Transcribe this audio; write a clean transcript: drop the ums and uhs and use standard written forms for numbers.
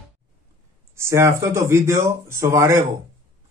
Σε αυτό το βίντεο σοβαρεύω.